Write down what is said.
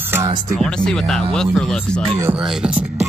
I want to see what that woofer looks like. Right, that's a